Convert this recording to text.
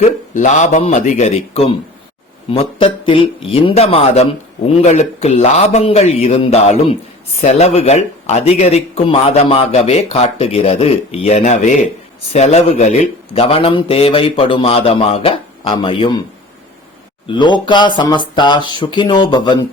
லாபம் அதிகரிக்கும். மொத்தத்தில் இந்த மாதம் உங்களுக்கு லாபங்கள் இருந்தாலும் செலவுகள் அதிகரிக்கும் மாதமாகவே காட்டுகிறது. எனவே செலவுகளில் கவனம் தேவைப்படும் மாதமாக அமையும். லோகா சமஸ்தா சுகினோ பவந்து.